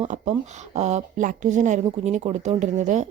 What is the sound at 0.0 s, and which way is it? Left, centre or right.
A woman's voice, right.